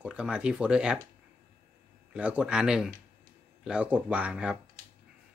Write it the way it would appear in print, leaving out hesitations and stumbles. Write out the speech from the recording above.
กดเข้ามาที่โฟลเดอร์แอป แล้วกด R1 แล้วกดวางนะครับ